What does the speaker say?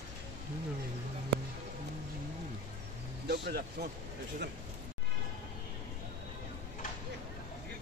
जा, उपर जा, come on.